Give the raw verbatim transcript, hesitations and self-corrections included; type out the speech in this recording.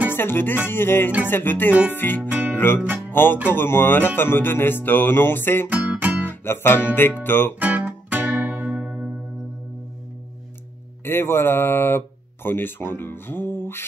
Ni celle de Désiré, ni celle de Théophile, encore moins la femme de Nestor, non, c'est la femme d'Hector. Et voilà, prenez soin de vous.